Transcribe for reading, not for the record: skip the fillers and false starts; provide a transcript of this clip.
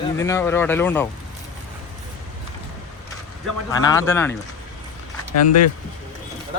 ഇതിന് ഒരു ഉടലും ഉണ്ടാവും. അനാഥനാണിവൻ. എന്ത്?